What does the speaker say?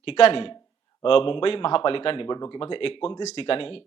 ठिकाणी मुंबई महापालिका निवडणुकीमध्ये 29 ठिकाणी.